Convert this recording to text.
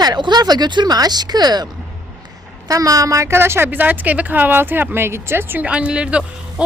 O tarafa götürme aşkım. Tamam arkadaşlar, biz artık eve kahvaltı yapmaya gideceğiz. Çünkü anneleri de